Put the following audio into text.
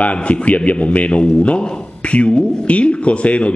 Avanti qui abbiamo meno 1 più il coseno.